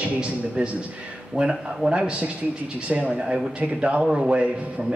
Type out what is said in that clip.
Chasing the business. When I was 16 teaching sailing, I would take $1 away from